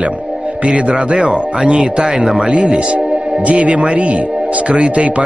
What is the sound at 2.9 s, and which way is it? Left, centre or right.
Speech, right.